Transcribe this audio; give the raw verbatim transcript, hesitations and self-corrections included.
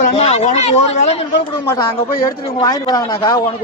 அண்ணா, உனக்கு ஒரு வேலை மீன் கூட கொடுக்க மாட்டான். அங்கே போய் எடுத்துட்டு இவங்க வாங்கிட்டு போறாங்கனாக்கா உனக்கு.